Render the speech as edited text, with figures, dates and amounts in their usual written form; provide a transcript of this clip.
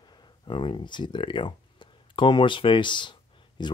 I don't even see, there you go. Clone Wars face. He's